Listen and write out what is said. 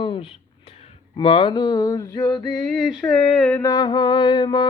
মানুষ যদি সে না হয়।